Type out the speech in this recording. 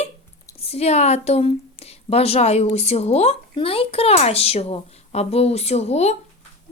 Святом! Бажаю усього найкращого або усього.